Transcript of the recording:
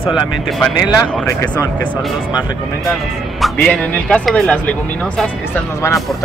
Solamente panela o requesón, que son los más recomendados. Bien, en el caso de las leguminosas, estas nos van a aportar